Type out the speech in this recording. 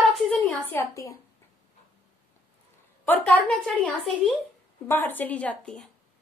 Oxygen यहां से आती है और कार्बन डाइऑक्साइड यहां से ही बाहर चली जाती है।